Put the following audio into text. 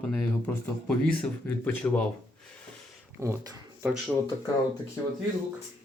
Я його просто повісив, відпочивав. От. Так що такий от відгук.